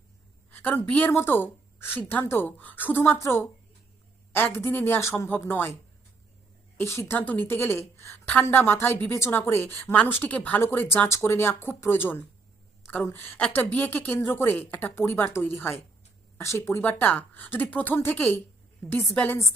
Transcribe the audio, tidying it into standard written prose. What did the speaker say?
কারণ বিয়ের মতো সিদ্ধান্ত শুধুমাত্র একদিনে নেওয়া সম্ভব নয়। এই সিদ্ধান্ত নিতে গেলে ঠান্ডা মাথায় বিবেচনা করে মানুষটিকে ভালো করে যাঞ্চ করে নেওয়া খুব প্রয়োজন। কারণ একটা বিয়েকে কেন্দ্র করে একটা পরিবার তৈরি হয়, আর সেই পরিবারটা যদি প্রথম থেকেই ডিসব্যালেন্স।